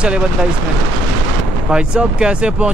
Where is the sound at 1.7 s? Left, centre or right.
Centre.